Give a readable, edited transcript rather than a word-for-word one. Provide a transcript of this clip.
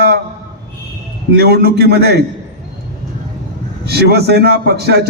निवडणुकीमध्ये शिवसेना पक्षाच्या.